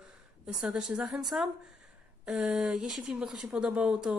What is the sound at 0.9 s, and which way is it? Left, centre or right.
Speech, right.